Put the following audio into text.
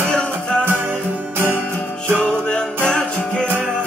Little time, show them that you care.